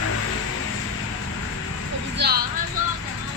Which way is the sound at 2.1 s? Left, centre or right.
Right.